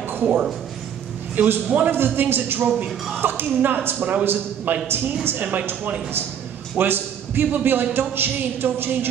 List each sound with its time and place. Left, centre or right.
0.2 s speech: right
1.9 s speech: right
5.2 s speech: right
6.8 s a sound: right
7.6 s speech: right